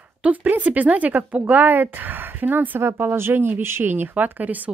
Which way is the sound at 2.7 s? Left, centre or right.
Right.